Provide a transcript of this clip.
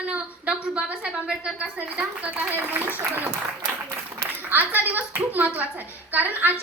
Doctor Babasaheb Ambedkar का संविधान कहता है, मनुष्य बनो. आजचा दिवस खूप महत्वाचा आहे, कारण आज.